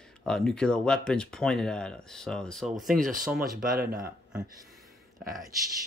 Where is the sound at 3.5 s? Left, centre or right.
Right.